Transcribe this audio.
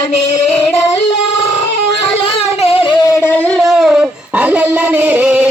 నేరేడల్లో అలా నేరేడల్లో అల్లల్ల.